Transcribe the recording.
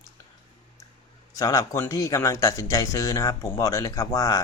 สำหรับคนที่กำลังตัดสินใจซื้อนะครับ ผมบอกได้เลยครับว่า